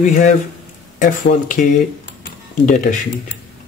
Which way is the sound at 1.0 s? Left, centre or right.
Left.